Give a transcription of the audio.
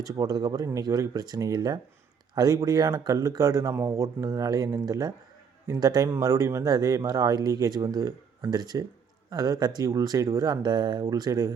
வச்சு போட்டதுக்கப்புறம் இன்றைக்கி வரைக்கும் பிரச்சனை இல்லை. அதிகப்படியான கல்லுக்காடு நம்ம ஓட்டுனதுனாலே என்னன்னு தெரியல, இந்த டைம் மறுபடியும் வந்து அதே மாதிரி ஆயில் லீக்கேஜ் வந்து வந்துருச்சு. அதாவது கத்தி உள் சைடு வரும், அந்த உள் சைடு.